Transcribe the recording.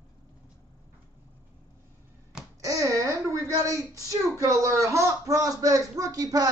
And we've got a two-color Hot Prospects rookie patch.